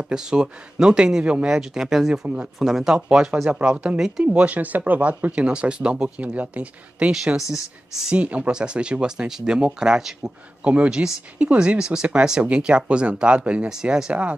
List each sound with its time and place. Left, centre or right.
0.1 s speech: centre
7.5 s speech: centre
8.2 s speech: right; by 10.3 s centre
10.6 s speech: right
13.7 s speech: centre